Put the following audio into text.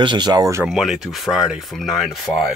Business hours are Monday through Friday from 9 to 5.